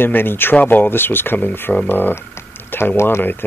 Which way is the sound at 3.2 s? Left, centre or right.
Left.